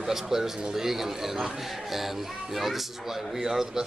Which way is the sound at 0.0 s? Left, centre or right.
Centre.